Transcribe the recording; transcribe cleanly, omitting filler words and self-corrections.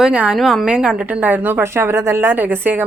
ഞാനും അമ്മയും കണ്ടിട്ടുണ്ടായിരുന്നു. പക്ഷെ അവരതെല്ലാം രഹസ്യ.